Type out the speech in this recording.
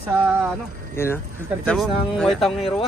Sa ano, Yan ah. Interchange ng Waitangiroa.